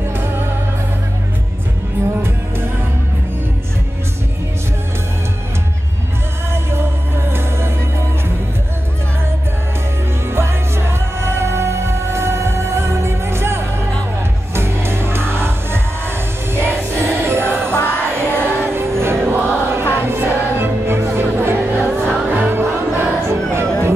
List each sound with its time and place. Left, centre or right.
0.1 s music: right
6.5 s music: right
10.3 s music: right